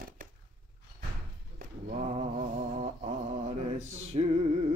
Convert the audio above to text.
我主。